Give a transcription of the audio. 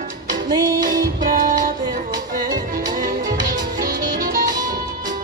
Nem pra devolver.